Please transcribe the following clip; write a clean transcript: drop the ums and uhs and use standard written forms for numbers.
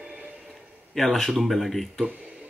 E ha lasciato un bel laghetto.